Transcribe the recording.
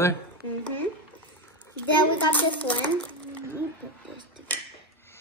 Mm-hmm. Then we got this one. Let me put this together.